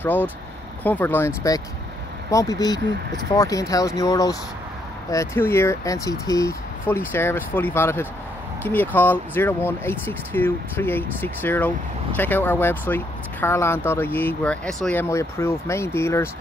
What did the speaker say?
Road, Comfortline spec. Won't be beaten. It's 14,000 euros, 2-year NCT, fully serviced, fully validated. Give me a call, 01 862 3860. Check out our website, it's carland.ie. We're SIMI approved main dealers.